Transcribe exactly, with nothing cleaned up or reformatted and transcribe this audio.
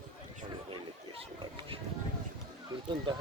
Allah iyilik versin kardeşim. Buradan daha.